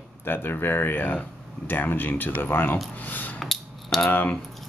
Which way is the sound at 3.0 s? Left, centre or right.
Left.